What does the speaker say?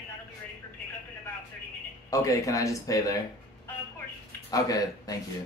And that'll be ready for pickup in about 30 minutes. Okay, can I just pay there? Of course. Okay, thank you.